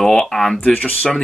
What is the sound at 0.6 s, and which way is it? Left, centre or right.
Speech, left.